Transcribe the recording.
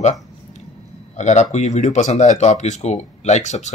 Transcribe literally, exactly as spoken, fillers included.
अगर आपको ये वीडियो पसंद आए तो आप इसको लाइक, सब्सक्राइब।